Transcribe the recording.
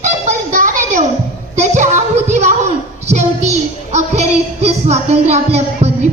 बलिदाने देऊन, त्याची आहुती वाहून शेवटी अखेरीस हे स्वातंत्र्य आपल्या पदरी.